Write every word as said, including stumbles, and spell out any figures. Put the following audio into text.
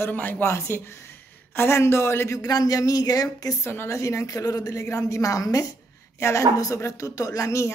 Ormai quasi, avendo le più grandi amiche, che sono alla fine anche loro delle grandi mamme, e avendo soprattutto la mia.